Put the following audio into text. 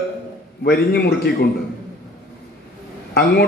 വരിഞ്ഞു മുറുക്കിക്കൊണ്ട് അങ്ങോട്ട്.